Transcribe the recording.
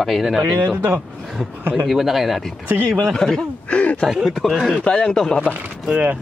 Pakihin na natin to. Ito. Iwan na kaya natin to. Sige, iwan na natin. Sayang to. Sayang to, Papa. Yeah.